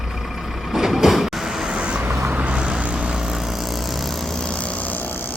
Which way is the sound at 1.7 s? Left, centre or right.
Centre.